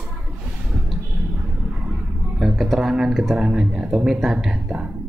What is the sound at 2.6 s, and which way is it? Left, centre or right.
Speech, centre.